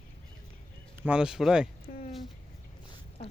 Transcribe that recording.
মানুষ পুরাই। হুম।